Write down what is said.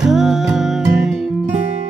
Time.